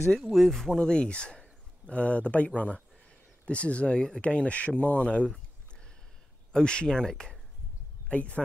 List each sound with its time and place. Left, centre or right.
0.3 s speech: centre; by 5.3 s left
6.5 s speech: centre
8.1 s speech: left